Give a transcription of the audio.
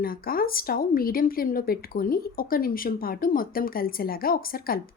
Stove medium ఫ్లేమ్లో పెట్టుకొని ఒక నిమిషం పాటు మొత్తం కలిసేలాగా ఒకసారి కలుపుకోవాలి.